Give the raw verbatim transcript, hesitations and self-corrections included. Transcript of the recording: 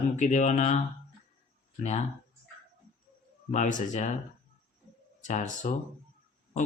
મૂકી દેવાના અને આ બાવીસ હજાર ચારસો.